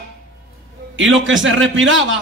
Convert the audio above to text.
Y lo que se respiraba.